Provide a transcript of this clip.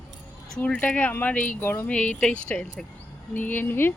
চুলটাকে আমার এই গরমে এইটাই স্টাইল থাকে, নিয়ে নিয়ে।